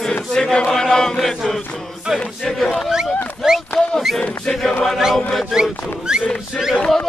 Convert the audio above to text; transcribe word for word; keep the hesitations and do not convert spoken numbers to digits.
Usimshike mwanaume chocho, usimshike. Usimshike mwanaume chocho, usimshike.